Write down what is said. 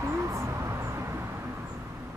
Please.